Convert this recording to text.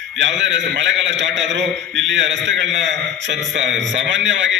ಯಾವುದೇ ರಸ್ತೆ ಮಳೆಗಾಲ ಸ್ಟಾರ್ಟ್ ಆದರೂ ಇಲ್ಲಿಯ ರಸ್ತೆಗಳನ್ನ ಸಾಮಾನ್ಯವಾಗಿ.